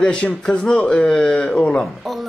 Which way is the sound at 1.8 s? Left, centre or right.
Centre.